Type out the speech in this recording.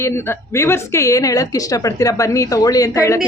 ವ್ಯೂವರ್ಸ್ಗೆ ಏನು ಹೇಳೋದಕ್ಕೆ ಇಷ್ಟಪಡ್ತೀರಾ? ಬನ್ನಿ ತಗೊಳ್ಳಿ ಅಂತ ಹೇಳಕ್?